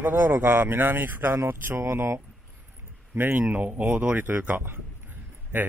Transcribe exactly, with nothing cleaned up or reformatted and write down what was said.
この道路が南富良野町のメインの大通りというか、えー